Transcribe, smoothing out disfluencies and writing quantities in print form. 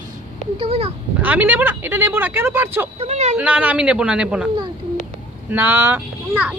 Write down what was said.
আমি নেবো না, এটা নেবো না। কেন পারছো? না না, আমি নেবো না, নেবো না, না।